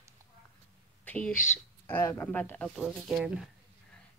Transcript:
Peace. I'm about to upload again.